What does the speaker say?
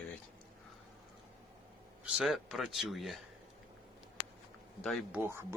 Все працює. Дай Бог.